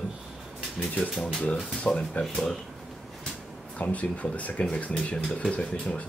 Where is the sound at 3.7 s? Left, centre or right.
Left.